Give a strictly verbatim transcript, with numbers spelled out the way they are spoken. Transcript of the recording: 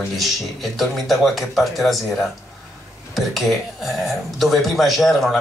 Gli sci e dormire da qualche parte la sera, perché eh, dove prima c'erano.